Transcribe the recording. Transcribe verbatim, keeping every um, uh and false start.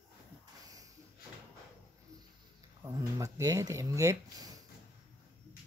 Còn mặt ghế thì em ghép.